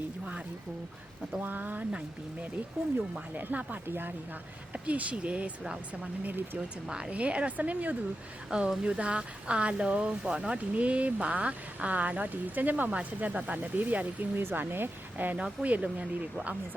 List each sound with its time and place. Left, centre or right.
1.4 s speech: right
3.3 s speech: right
4.7 s speech: right
6.2 s speech: right
6.8 s speech: centre
8.4 s speech: centre; by 15.4 s right
15.4 s speech: right